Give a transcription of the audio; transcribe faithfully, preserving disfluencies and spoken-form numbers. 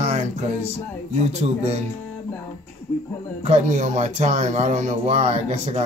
Because YouTube been cutting me on my time. I don't know why. I guess I got.